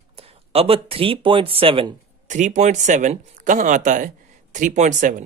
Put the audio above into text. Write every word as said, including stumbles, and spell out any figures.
अब three point seven, three point seven कहाँ आता है? Three point seven.